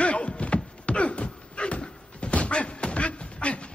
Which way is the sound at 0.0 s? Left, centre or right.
Left.